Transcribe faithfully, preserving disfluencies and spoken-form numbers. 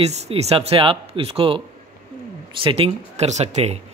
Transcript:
इस हिसाब से आप इसको सेटिंग कर सकते हैं।